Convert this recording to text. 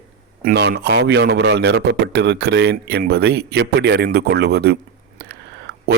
நான் ஆவியானவரால் நிரப்பப்பட்டிருக்கிறேன் என்பதை எப்படி அறிந்து கொள்ளுவது?